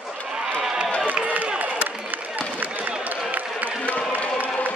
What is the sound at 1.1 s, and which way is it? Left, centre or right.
Run, right.